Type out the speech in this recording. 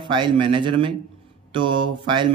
File manager में। तो file.